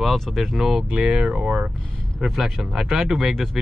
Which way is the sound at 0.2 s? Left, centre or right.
Centre.